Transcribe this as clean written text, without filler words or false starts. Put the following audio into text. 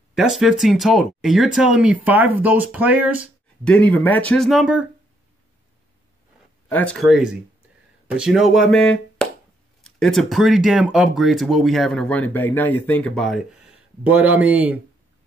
That's 15 total. And you're telling me 5 of those players didn't even match his number? That's crazy. But you know what, man? It's a pretty damn upgrade to what we have in a running back. Now you think about it. But, I mean,